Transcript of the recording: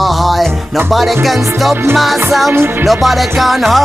Nobody can stop my sound, nobody can.